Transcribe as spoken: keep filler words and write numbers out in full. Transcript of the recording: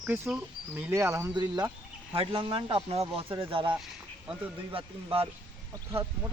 কিছু মিলে আলহামদুলিল্লাহ হোয়াইট লঙ্গানটা আপনারা বছরে যারা অন্তত দুইবার তিনবার অর্থাৎ।